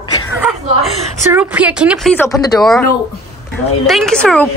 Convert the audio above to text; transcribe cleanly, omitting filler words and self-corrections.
Sarup here, can you please open the door? No. Thank you, Sarup.